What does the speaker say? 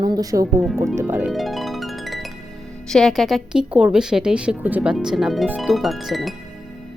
আনন্দ সে উপভোগ করতে পারে। সে একা একা কি করবে সেটাই সে খুঁজে পাচ্ছে না, বুঝতেও পারছে না।